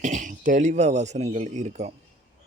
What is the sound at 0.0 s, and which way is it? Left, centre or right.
Speech, right.